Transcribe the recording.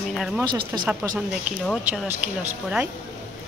Mira, hermoso, estos sapos son de kilo 8, 2 kilos por ahí.